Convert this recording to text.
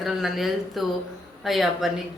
ಅದ್ರಲ್ಲಿ ನನ್ನ ಹೆಲ್ತು, ಅಯ್ಯಪ್ಪ, ನಿಜ.